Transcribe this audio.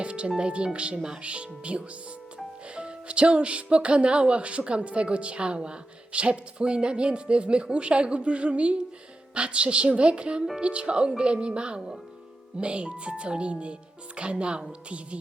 Dziewczyn największy masz biust. Wciąż po kanałach szukam twego ciała, szept twój namiętny w mych uszach brzmi. Patrzę się w ekran i ciągle mi mało mej cycoliny z kanału TV.